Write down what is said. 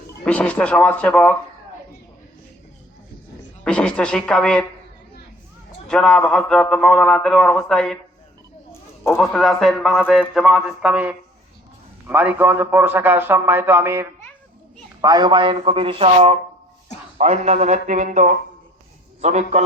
বিশিষ্ট সমাজসেবক, বিশিষ্ট শিক্ষাবিদ জনাব হযরত মাওলানা দেলোয়ার হোসাইন উপস্থিত আছেন। বাংলাদেশ জামায়াতে ইসলামী মানিকগঞ্জ পৌর শাখার সম্মানিত আমির ভাই হুমায়ুন কবির সহ অন্যান্য নেতৃবৃন্দ, শ্রমিক।